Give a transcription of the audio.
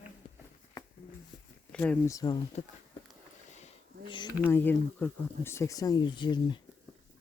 Iplerimizi aldık. Şundan 20, 40, 60, 80, 120.